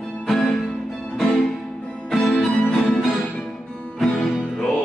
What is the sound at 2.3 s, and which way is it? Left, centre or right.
Music, centre.